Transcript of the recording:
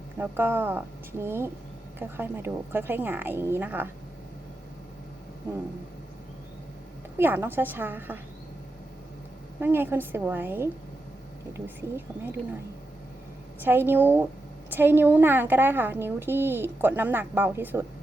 แล้วก็ทีนี้ค่อยๆมาดู ค่อยๆหงายอย่างนี้นะคะ ทุกอย่างต้องช้าๆค่ะ ว่าไงคนสวย เดี๋ยวดูซิขอแม่ดูหน่อย ใช้นิ้วนางก็ได้ค่ะ นิ้วที่กดน้ำหนักเบาที่สุด